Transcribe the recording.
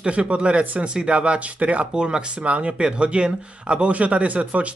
4 podle recenzí dává 4,5, maximálně 5 hodin a bohužel tady Z Fold.